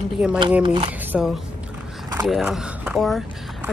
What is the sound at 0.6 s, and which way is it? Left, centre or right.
Speech, centre.